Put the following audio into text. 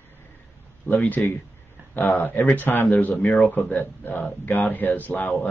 Love you too. Every time there's a miracle that God has allowed.